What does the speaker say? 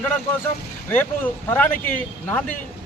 ఉండడం కోసం రేపు తరానికి నాంది.